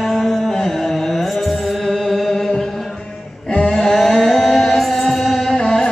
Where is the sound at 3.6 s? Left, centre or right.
Centre.